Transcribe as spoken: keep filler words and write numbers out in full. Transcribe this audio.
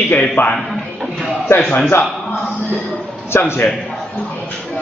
给帆在船上向前。